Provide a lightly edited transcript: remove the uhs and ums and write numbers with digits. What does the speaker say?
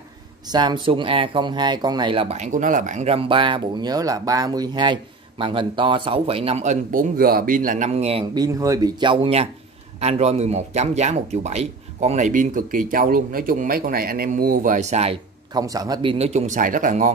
Samsung A02, con này là bản của nó là bản RAM 3, bộ nhớ là 32, màn hình to 6,5 inch, 4G, pin là 5000, pin hơi bị trâu nha. Android 11 chấm, giá 1,7 triệu. Con này pin cực kỳ trâu luôn. Nói chung mấy con này anh em mua về xài không sợ hết pin, nói chung xài rất là ngon.